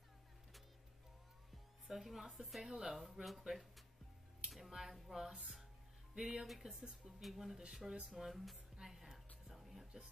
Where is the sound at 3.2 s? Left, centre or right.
Centre.